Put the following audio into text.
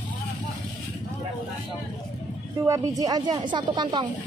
Dua biji aja, satu kantong.